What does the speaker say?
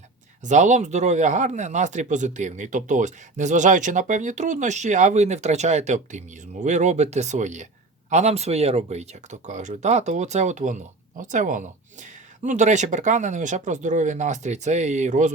Загалом здоров'я гарне, настрій позитивний. Тобто ось, незважаючи на певні труднощі, а ви не втрачаєте оптимізму, ви робите своє. А нам своє робить, як то кажуть. Да, то оце от воно. Оце воно. Ну, до речі, Беркана не лише про здоров'я і настрій, це і розвиток.